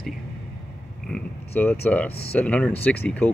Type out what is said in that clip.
So that's 760 cold.